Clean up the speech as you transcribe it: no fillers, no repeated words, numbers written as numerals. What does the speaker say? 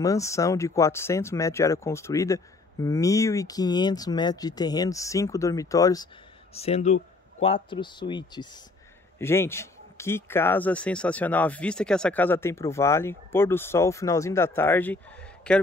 Mansão de 400 metros de área construída, 1.500 metros de terreno, 5 dormitórios, sendo 4 suítes. Gente, que casa sensacional! A vista que essa casa tem para o vale, pôr do sol, finalzinho da tarde. Quero